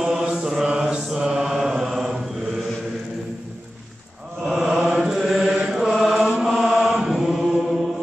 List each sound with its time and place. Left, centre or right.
0.0 s mantra: centre
4.6 s mantra: centre